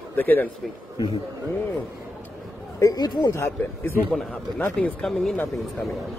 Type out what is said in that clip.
The Kenyans pay. It won't happen. It's not going to happen. Nothing is coming in, nothing is coming out.